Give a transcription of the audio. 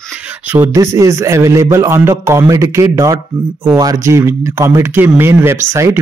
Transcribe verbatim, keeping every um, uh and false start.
So this is available on the COMEDK dot org, COMEDK main website.